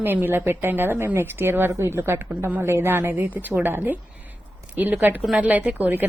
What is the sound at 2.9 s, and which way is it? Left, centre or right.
A woman's voice, right.